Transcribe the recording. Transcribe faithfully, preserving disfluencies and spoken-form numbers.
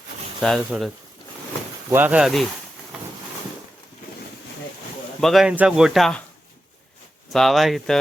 चालेल सोडत गोळा कर आधी. बघा यांचा गोठा, चारा इथं.